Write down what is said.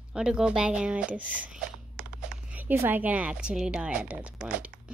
I want to go back and just if I can actually die at that point.